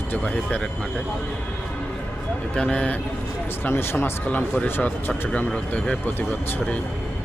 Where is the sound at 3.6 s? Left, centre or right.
Left.